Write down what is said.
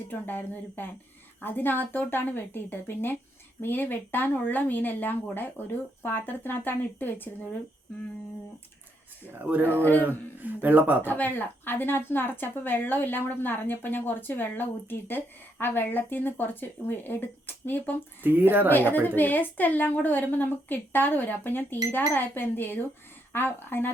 വെച്ചിട്ടുണ്ടായിരുന്നു ഒരു പാൻ, അതിനകത്തോട്ടാണ് വെട്ടിയിട്ടത്. പിന്നെ മീൻ വെട്ടാനുള്ള മീനെല്ലാം കൂടെ ഒരു പാത്രത്തിനകത്താണ് ഇട്ട് വെച്ചിരുന്നത്. ഒരു ഒരു വെള്ളപ്പാത്രം, വെള്ളം അതിനകത്ത് നിറച്ചപ്പോൾ വെള്ളം എല്ലാം കൂടെ നിറഞ്ഞപ്പോൾ ഞാൻ കുറച്ച് വെള്ളം ഊറ്റിയിട്ട് ആ വെള്ളത്തിൽ നിന്ന് കുറച്ച് ഇപ്പം തീരാറായി. അതായത് വേസ്റ്റ് എല്ലാം കൂടെ വരുമ്പോൾ നമുക്ക് കിട്ടാതെ വരും. അപ്പം ഞാൻ തീരാറായപ്പോൾ എന്ത് ചെയ്തു, അതിനകത്ത്.